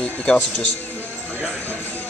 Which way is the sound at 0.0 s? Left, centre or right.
Centre.